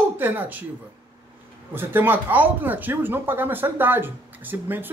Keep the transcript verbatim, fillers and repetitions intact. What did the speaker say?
Alternativa. Você tem uma alternativa de não pagar mensalidade. É simplesmente isso.